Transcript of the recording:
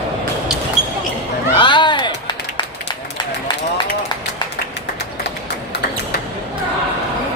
係。